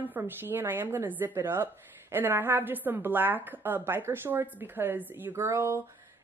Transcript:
From Shein. I am gonna zip it up. And then I have just some black biker shorts because your girl